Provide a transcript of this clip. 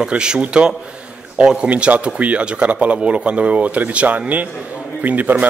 Cresciuto, ho cominciato qui a giocare a pallavolo quando avevo 13 anni, quindi per me